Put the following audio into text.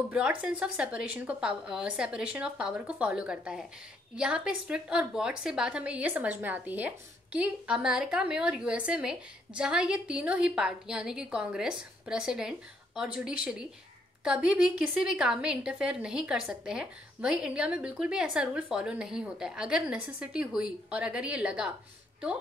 Broad sense of separation of power को follow करता है। यहाँ पे स्ट्रिक्ट और ब्रॉड से बात हमें ये समझ में आती है कि अमेरिका में और यूएसए में जहाँ ये तीनों ही पार्ट यानी कि कांग्रेस, प्रेसिडेंट और जुडिशरी कभी भी किसी भी काम में इंटरफेयर नहीं कर सकते हैं, वहीं इंडिया में बिल्कुल भी ऐसा रूल फॉलो नहीं होता है। अगर नेसेसिटी हुई और अगर ये लगा तो।